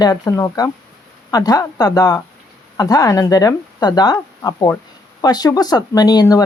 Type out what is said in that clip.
അർത്ഥം നോക്കാം. അധ തഥാ, അധ അനന്തരം, തഥാ അപ്പോൾ. പശുപസത്മനി എന്ന്.